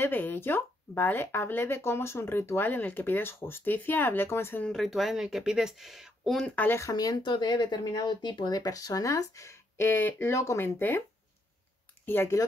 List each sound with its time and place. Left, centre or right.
0.0 s speech: left
4.6 s speech: centre
6.4 s speech: left
6.8 s speech: left
7.2 s speech: left
9.8 s speech: left
10.3 s speech: left
10.6 s speech: left
12.1 s speech: left